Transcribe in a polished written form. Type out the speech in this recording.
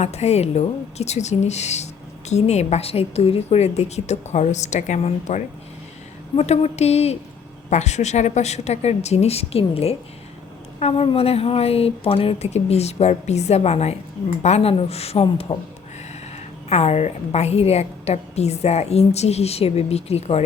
মাথায় এলো কিছু জিনিস কিনে বাসায় তৈরি করে দেখি তো খরচটা কেমন পড়ে। মোটামুটি 500-550 টাকার জিনিস কিনলে আমার মনে হয় 15 থেকে 20 বার পিৎজা বানানো সম্ভব। আর বাহিরে একটা পিৎজা ইঞ্চি হিসেবে বিক্রি করে।